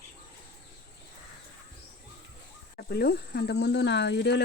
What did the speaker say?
Apple అంతకుముందు నా వీడియోలో.